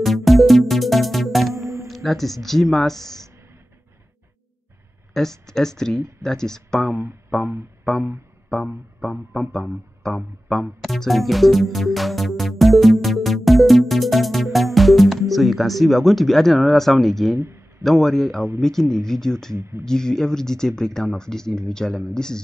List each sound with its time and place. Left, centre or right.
0.0 s music: centre
2.0 s speech: centre
5.1 s speech: centre
6.9 s speech: right
8.5 s speech: centre
10.8 s music: centre
17.8 s speech: centre
19.5 s speech: right
19.8 s speech: centre